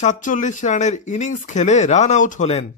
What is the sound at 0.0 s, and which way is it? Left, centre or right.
Speech, left.